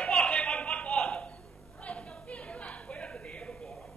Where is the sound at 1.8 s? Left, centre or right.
Left.